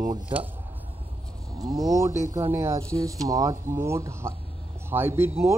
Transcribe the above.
Mode এখানে আছে smart mode, hybrid mode.